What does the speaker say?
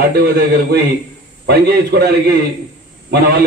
RDO దగ్గరకు పోయి పని చేయించుకోవడానికి మన వాళ్ళు.